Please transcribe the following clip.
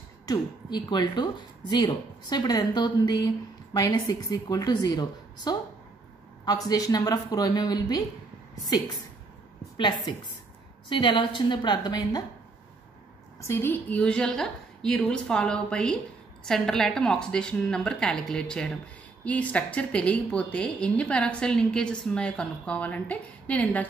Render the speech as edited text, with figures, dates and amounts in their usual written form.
2 equal to 0. So ఇప్పుడు అది ఎంత అవుతుంది? -6 equal to 0. So oxidation number of chromium will be 6 plus 6. So ఇది ఎలా వచ్చిందో ఇప్పుడు అర్థమైందా? సో ఇది యూజువల్గా ఈ రూల్స్ ఫాలో అయిపోయి central atom oxidation number calculate చేయడం. ఈ స్ట్రక్చర్ తెలియకపోతే ఎన్ని పెరాక్సైడ్ లింకేజెస్ ఉన్నాయో కనుక్కోవాలంటే నేను ఇందాక